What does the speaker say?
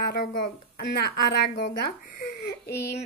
na Aragoga. I